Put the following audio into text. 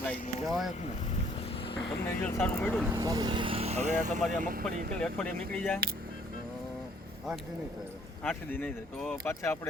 જવાય જ ને. તમને રિઝલ્ટ સારું મળ્યું ને? સારું. હવે તમારી આ મગફળી કેટલી અઠવાડિયે નીકળી જાય? 8 દી નહીં થાય. 8 દી નહીં થાય તો પાછા આપણે.